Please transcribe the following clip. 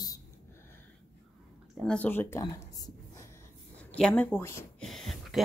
Están las dos recámaras. Ya me voy, porque